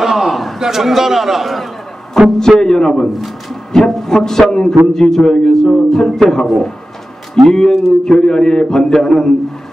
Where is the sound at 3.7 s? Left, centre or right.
Centre.